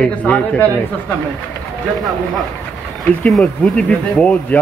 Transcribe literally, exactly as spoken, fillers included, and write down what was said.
सारे bearing system है जितना घुमा। इसकी मजबूती भी बहुत ज़्यादा।